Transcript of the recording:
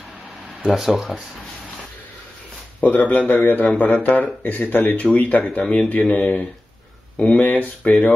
Las hojas. Otra planta que voy a trasplantar es esta lechuguita que también tiene un mes, pero